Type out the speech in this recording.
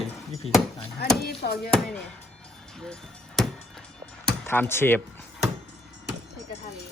นี่ผี อันนี้ปอกเยอะไหมเนี่ย ทำเชฟ ที่กระทะเล็ก